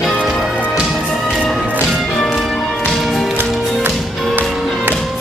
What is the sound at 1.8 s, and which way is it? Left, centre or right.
Music, centre.